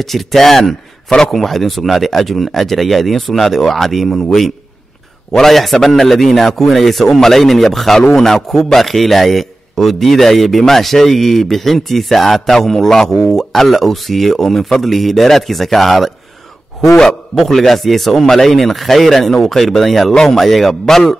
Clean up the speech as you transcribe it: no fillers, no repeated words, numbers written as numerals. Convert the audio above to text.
Jirtaan, falakum waxaa idiin sugnaaday ajrun, ajr ayaa idiin sugnaaday oo cadiimun weyn. Walaa yaxsabanna aladiina kuwiina yaysa u malaynin yabkhaluuna ku bakhiilaaye oo diidaaye bimaa shaygii bixintiisa aataahum allaahu alla uu siiyey oo min fadlihi dheeraadkiisa ka ahaaday. Huwa bukhligaas yaysa u malaynin khayran inuu khayr badan yahay lahum ayaga, bal.